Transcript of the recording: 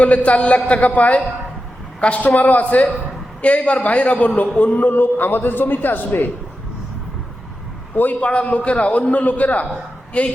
করলে 4 লাখ টাকা পায়, কাস্টমারও আছে। এইবার ভাইরা বলল, অন্য লোক আমাদের জমিতে আসবে, ওই পাড়ার লোকেরা, অন্য লোকেরা এই।